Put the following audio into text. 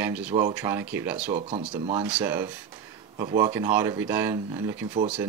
Games as well, trying to keep that sort of constant mindset of working hard every day and looking forward to the